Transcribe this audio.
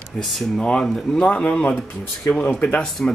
Nesse nó, não é um nó de pinho, isso aqui é um pedaço de